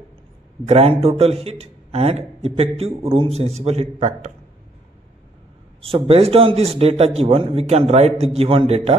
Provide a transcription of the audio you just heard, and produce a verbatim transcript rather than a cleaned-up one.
grand total heat and effective room sensible heat factor. So based on this data given, we can write the given data.